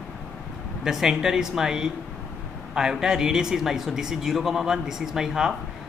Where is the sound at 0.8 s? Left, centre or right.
Centre.